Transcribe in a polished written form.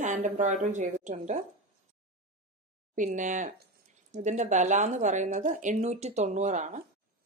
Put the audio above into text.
Hand embroidery ചെയ്തിട്ടുണ്ട്. പിന്നെ ഇതിന്റെ വില എന്ന് പറയുന്നത് 890 ആണ്.